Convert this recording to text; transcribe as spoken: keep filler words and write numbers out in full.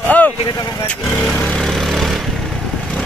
Oh!